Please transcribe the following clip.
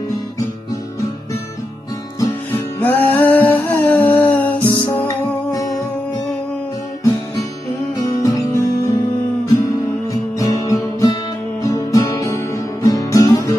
My song.